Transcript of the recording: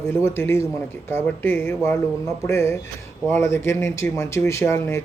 విలువ తెలియదు మనకి. కాబట్టి వాళ్ళు ఉన్నప్పుడే వాళ్ళ దగ్గర నుంచి మంచి విషయాలు.